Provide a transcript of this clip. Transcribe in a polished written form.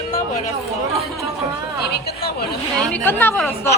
끝나버렸어. 이미 끝나버렸어. 이미 끝나버렸어.